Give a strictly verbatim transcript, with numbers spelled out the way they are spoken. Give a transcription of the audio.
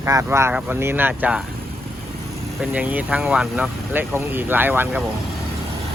คาดว่าครับวันนี้น่าจะ เป็นอย่างนี้ทั้งวันเนาะและคงอีกหลายวันครับผม